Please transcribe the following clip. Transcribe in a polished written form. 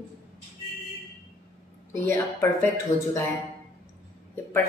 तो ये अब परफेक्ट हो चुका है। ये।